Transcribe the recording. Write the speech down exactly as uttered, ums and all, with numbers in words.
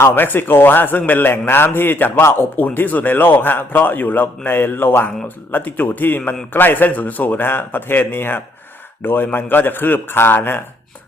อ่าวเม็กซิโกฮะซึ่งเป็นแหล่งน้ำที่จัดว่าอบอุ่นที่สุดในโลกฮะเพราะอยู่ในระหว่างละติจูดที่มันใกล้เส้นศูนย์สูตรนะฮะประเทศนี้ครับ โดยมันก็จะคืบคลานฮะ